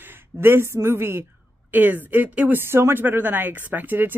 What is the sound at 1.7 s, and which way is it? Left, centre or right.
Speech, right.